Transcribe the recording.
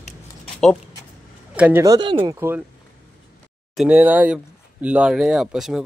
ओ कंजड़ो तो खोल, इतने ना ये लड़ रहे हैं आपस में।